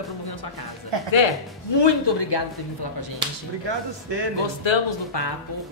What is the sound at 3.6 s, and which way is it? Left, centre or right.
Speech, right.